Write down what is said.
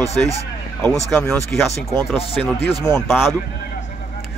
Vocês alguns caminhões que já se encontram sendo desmontados.